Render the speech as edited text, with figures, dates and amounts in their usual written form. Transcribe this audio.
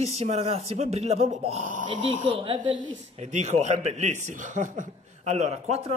Bellissima, ragazzi, poi brilla proprio. E dico, è bellissima. E dico, è bellissima. Allora, 4.